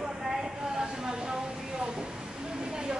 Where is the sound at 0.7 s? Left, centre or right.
Centre.